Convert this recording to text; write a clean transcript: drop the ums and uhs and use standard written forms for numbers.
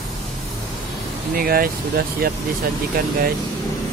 Ini guys, sudah siap disajikan guys.